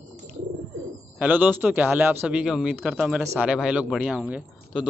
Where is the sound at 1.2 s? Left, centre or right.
Right.